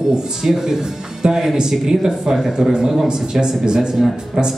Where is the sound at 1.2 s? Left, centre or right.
Centre.